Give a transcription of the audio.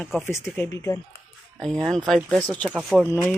Coffee stick, kaibigan. Ayan, 5 pesos tsaka 4 9.